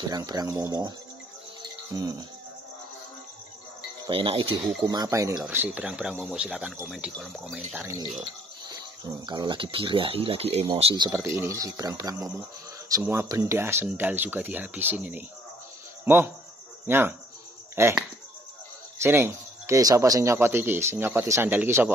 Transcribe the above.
Berang-berang Momo. Penake dihukum apa ini, lur? Si berang-berang Momo, silakan komen di kolom komentar ini, lur. Kalau lagi birahi, lagi emosi seperti ini, si berang-berang Momo, semua benda, sendal juga dihabisin ini. Mo, nya. Sini. Ki sapa sing nyokoti iki? Sing nyokoti sandal iki sapa?